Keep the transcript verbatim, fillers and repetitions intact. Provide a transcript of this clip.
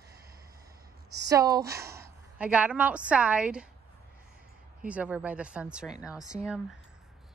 So I got him outside. He's over by the fence right now. See him?